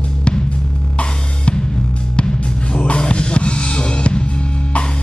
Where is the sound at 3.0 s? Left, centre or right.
Left.